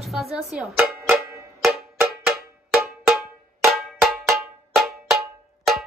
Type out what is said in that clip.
Fazer assim, ó.